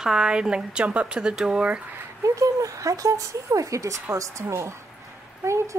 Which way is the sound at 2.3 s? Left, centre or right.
Right.